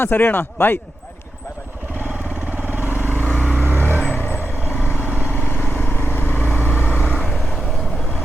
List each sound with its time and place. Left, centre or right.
0.0 s speech: left
2.6 s vehicle: right
4.8 s vehicle: left
5.0 s vehicle: right
5.5 s vehicle: left
6.4 s vehicle: right
7.0 s vehicle: centre